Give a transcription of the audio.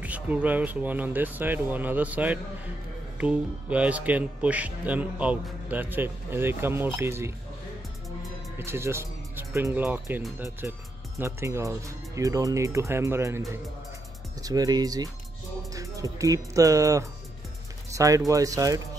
Screwdrivers, one on this side, one other side. Two guys can push them out. That's it. And they come out easy. It's just spring lock in. That's it. Nothing else. You don't need to hammer anything. It's very easy. So keep the side by side.